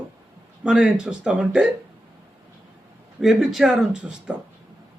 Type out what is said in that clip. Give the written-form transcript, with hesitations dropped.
మనం ఏం చూస్తామంటే వ్యభిచారం చూస్తాం.